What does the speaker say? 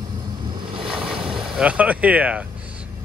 Oh yeah.